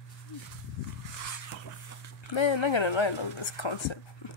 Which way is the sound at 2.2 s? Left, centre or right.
Left.